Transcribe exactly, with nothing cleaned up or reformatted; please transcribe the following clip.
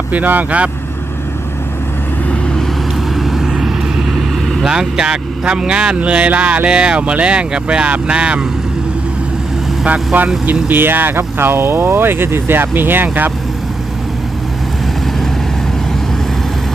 พี่น้องครับ หลังจากทำงานเหนื่อยล้าแล้วมาแรงกับไปอาบน้ำ พักผ่อนกินเบียร์ครับเขาโอ้ยคือสิแสบมีแห้งครับ